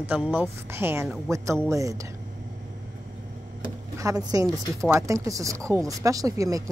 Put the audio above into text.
The loaf pan with the lid. Haven't seen this before. I think this is cool, especially if you're making